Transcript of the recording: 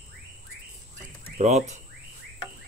Pronto.